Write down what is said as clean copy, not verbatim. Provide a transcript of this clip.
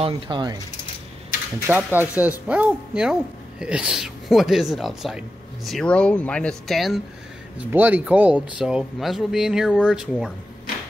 Long time. And Chopdog says, well, you know, it's, what is it outside? 0, minus 10? It's bloody cold, so might as well be in here where it's warm.